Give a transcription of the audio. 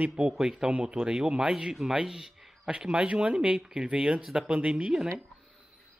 E pouco aí que tá o motor aí, ou mais, acho que mais de um ano e meio, porque ele veio antes da pandemia, né?